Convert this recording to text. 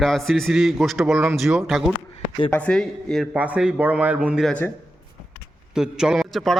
এটা শ্রী শ্রী গোষ্ঠ বলরাম জিও ঠাকুর। এর পাশেই বড় মায়ের মন্দির আছে। তো চলো হচ্ছে পাড়া।